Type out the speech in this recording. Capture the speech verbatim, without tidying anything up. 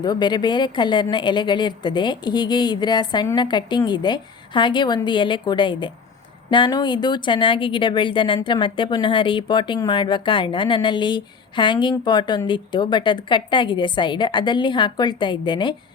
ಬೇರೆ ಬೇರೆ ಕಲರ್ನ ಎಲೆಗಳಿರ್ತದೆ. ಹೀಗೆ ಇದರ ಸಣ್ಣ ಕಟ್ಟಿಂಗ್ ಇದೆ, ಹಾಗೆ ಒಂದು ಎಲೆ ಕೂಡ ಇದೆ. ನಾನು ಇದು ಚೆನ್ನಾಗಿ ಗಿಡ ಬೆಳೆದ ನಂತರ ಮತ್ತೆ ಪುನಃ ರೀಪಾಟಿಂಗ್ ಮಾಡುವ ಕಾರಣ ನನ್ನಲ್ಲಿ ಹ್ಯಾಂಗಿಂಗ್ ಪಾಟ್ ಒಂದಿತ್ತು, ಬಟ್ ಅದು ಕಟ್ಟಾಗಿದೆ ಸೈಡ್, ಅದಲ್ಲಿ ಹಾಕ್ಕೊಳ್ತಾ ಇದ್ದೇನೆ.